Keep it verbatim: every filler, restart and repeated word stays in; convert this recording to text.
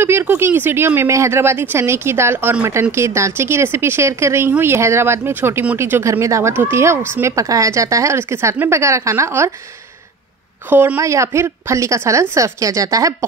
Pure cooking. इस video में मैं हैदराबादी चने की दाल और मटन के दालचे की रेसिपी शेयर कर रही हूँ। ये हैदराबाद में छोटी मोटी जो घर में दावत होती है उसमें पकाया जाता है और इसके साथ में बघारा खाना और खोरमा या फिर फली का सालन सर्व किया जाता है।